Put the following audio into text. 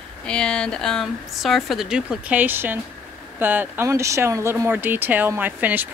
And sorry for the duplication, but I wanted to show in a little more detail my finished